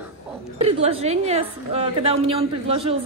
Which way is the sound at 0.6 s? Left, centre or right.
Centre.